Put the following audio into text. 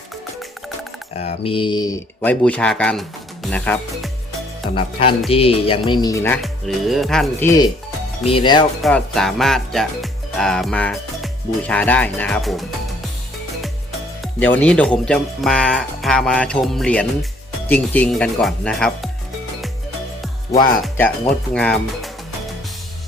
มีไว้บูชากันนะครับ สำหรับท่านที่ยังไม่มีนะ หรือท่านที่มีแล้วก็สามารถจะ มาบูชาได้นะครับผม เดี๋ยวนี้เดี๋ยวผมจะมาพามาชมเหรียญจริง ๆ กันก่อนนะครับ ว่าจะงดงาม